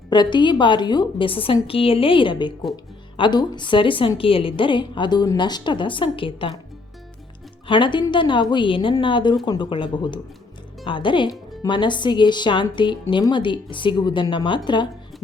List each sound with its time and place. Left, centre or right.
0.1 s speech: centre
7.7 s speech: centre